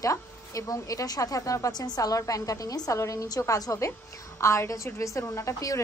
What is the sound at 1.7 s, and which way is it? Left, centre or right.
A woman's voice, left.